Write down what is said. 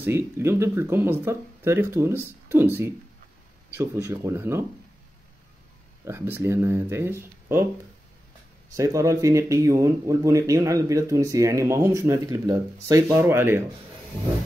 اليوم جبت لكم مصدر تاريخ تونس تونسي. شوفوا واش يقول هنا. احبس لي هنا تعيش. hop، سيطر الفينيقيون والبونيقيون على البلاد التونسية، يعني ما همش من هذيك البلاد، سيطروا عليها.